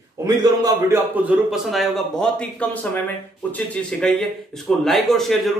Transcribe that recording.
उम्मीद करूंगा वीडियो आपको जरूर पसंद आया होगा। बहुत ही कम समय में उचित चीज सिखाई है, इसको लाइक और शेयर जरूर।